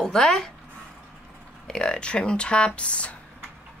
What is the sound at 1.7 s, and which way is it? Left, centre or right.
Speech, centre.